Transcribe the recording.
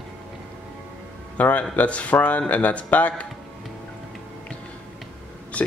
All right, that's front and that's back. So